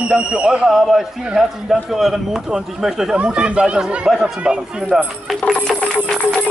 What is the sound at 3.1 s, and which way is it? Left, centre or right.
Speech, right.